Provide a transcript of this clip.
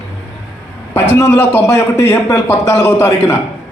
1891 April 14వ తారీఖున.